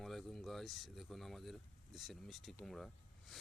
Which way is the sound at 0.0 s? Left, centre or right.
Centre.